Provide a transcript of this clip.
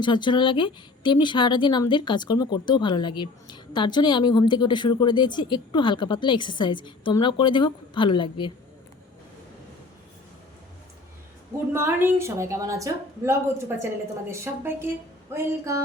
ঝরঝরা লাগে, তেমনি সারাটা দিন আমাদের কাজকর্ম করতেও ভালো লাগে। তার জন্যই আমি ঘুম থেকে উঠে শুরু করে দিয়েছি একটু হালকা পাতলা এক্সারসাইজ। তোমরাও করে দেখো, খুব ভালো লাগবে। গুড মর্নিং, সবাই কেমন আছো? ব্লগ ও ত্রিপা চ্যানেলে তোমাদের সবাইকে welcome.